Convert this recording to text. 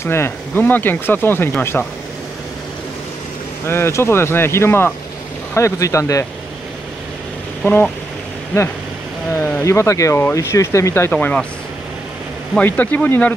ね、群馬県草津温泉に来ました。ちょっとですね、昼間早く着いたんで、このね、湯畑を一周してみたいと思います。まあ行った気分になる。